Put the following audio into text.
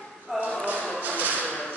Oh.